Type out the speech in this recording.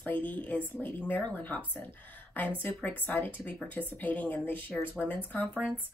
Lady is Lady Marilyn Hobson. I am super excited to be participating in this year's Women's Conference.